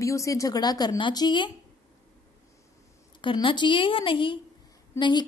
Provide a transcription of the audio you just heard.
से झगड़ा करना चाहिए? करना चाहिए या नहीं? नहीं।